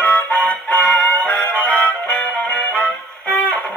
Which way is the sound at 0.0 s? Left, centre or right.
Left.